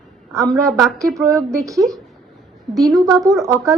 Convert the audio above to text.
আমরা বাক্যে প্রয়োগ দেখি। দিনুবাবুর অকাল